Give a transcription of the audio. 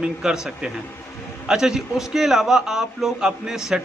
कर सकते हैं। अच्छा जी, उसके अलावा आप लोग अपने सेट।